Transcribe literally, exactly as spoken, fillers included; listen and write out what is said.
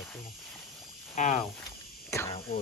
อ้าว อ้าวโอ้